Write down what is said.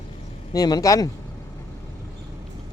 นี่เหมือนกัน